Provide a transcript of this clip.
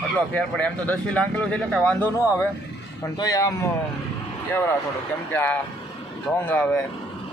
એટલો ફેર પડે. એમ તો 10 વ્હીલ આંકેલું છે એટલે કાંઈ વાંધો ન આવે, પણ તોય આમ કેવરા થોડું, કેમ કે આ લોંગ આવે.